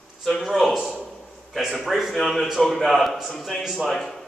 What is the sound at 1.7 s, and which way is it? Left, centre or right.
Speech, centre.